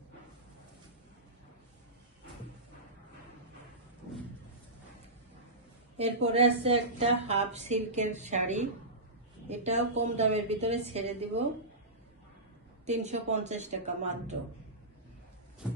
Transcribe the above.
এরপরে আছে একটা হাফ সিল্কের শাড়ি, এটাও কম দামের ভিতরে ছেড়ে দিব, 350 টাকা মাত্র।